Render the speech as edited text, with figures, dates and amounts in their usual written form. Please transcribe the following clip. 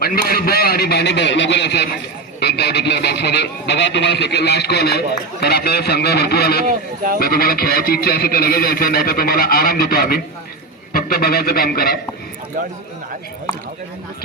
मंडीवाडी ब आणि बाणे ब लवकर यायचं. एक धाव डिक्लेअर बॉक्स मध्ये. बघा, तुम्हाला second last call आहे, तर आपल्याला संघ भरपूर आले. जर तुम्हाला खेळायची इच्छा असेल तर लगेच यायचं, नाही तर तुम्हाला आराम देतो आम्ही. फक्त बघायचं काम करा.